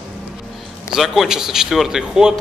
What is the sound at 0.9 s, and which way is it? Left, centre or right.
A man's voice, centre.